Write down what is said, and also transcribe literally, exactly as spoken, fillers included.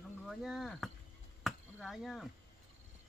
Con ngựa nha, con gái nha.